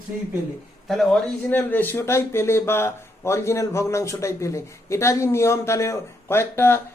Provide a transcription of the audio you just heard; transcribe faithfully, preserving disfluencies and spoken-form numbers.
Three পেলে। তাহলে original রেশিওটাই পেলে বা অরিজিনাল ভগ্নাংশটাই পেলে। এটারই নিয়ম। তাহলে কয়েকটা।